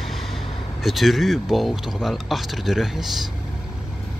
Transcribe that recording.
Het ruwe bouw toch wel achter de rug is.